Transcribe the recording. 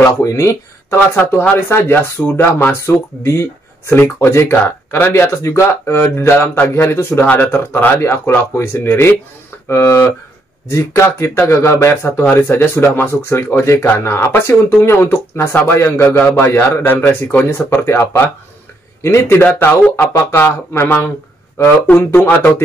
Akulaku ini telat satu hari saja sudah masuk di SLIK OJK. Karena di atas juga di dalam tagihan itu sudah ada tertera di Akulaku sendiri. Jika kita gagal bayar satu hari saja sudah masuk SLIK OJK. Nah, apa sih untungnya untuk nasabah yang gagal bayar dan resikonya seperti apa? Ini tidak tahu apakah memang untung atau